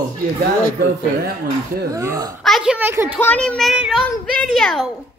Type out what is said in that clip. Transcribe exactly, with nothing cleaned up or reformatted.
You gotta go for that one too, yeah. I can make a twenty minute long video.